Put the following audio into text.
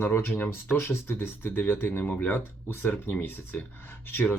Народженням 169 немовлят у серпні місяці. Щиро.